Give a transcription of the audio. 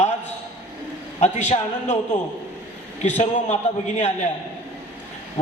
आज अतिशय आनंद होतो की सर्व माता भगिनी आल्या.